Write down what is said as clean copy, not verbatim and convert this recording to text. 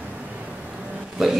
But